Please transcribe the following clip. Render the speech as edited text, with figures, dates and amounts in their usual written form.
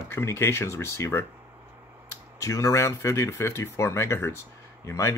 Communications receiver. Tune around 50 to 54 megahertz. You might